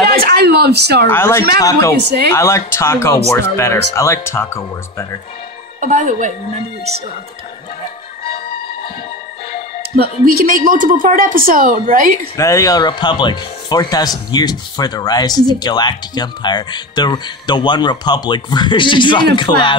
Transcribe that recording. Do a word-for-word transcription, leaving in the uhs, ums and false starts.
Guys, I love Star Wars. I like Taco. No matter what you say, I like Taco Wars love Star better. Wars. I like Taco Wars better. Oh, by the way, remember we still have the time limit. But we can make multiple part episode, right? Knights of the Old Republic, four thousand years before the rise of the Galactic Empire, the the One Republic versus on Galactic.